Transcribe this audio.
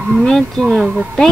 Mention.